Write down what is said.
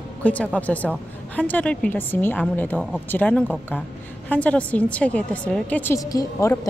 글자가 없어서 한자를 빌렸음이 아무래도 억지라는 것과 한자로 쓰인 책의 뜻을 깨치기 어렵다.